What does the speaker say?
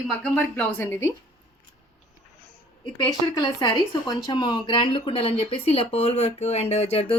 మగ్గం work blouse అండి ఇది. ఇది pastel colour sari. So కొంచెం గ్రాండ్ లుక్ ఉండాలని చెప్పేసి ఇలా pearl work and.